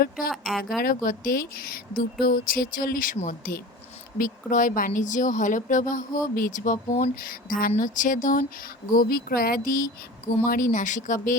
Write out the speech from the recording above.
12টা 11 গতে 2টো 46 মধ্যে। বিক্রয় বাণিজ্য, হলপ্রবাহ, বীজবপন, ধান্যচ্ছেদন, গোবিক্রয়াদি, কুমারী নাসিকা।